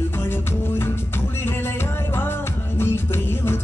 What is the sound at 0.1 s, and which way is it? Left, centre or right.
Music, left.